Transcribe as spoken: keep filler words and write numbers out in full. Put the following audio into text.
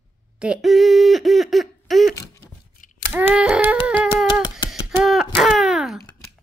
De. Ah, ah, ah.